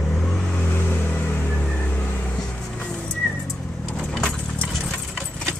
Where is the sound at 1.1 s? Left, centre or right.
Left.